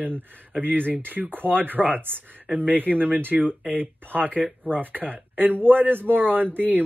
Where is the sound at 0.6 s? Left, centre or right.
Right.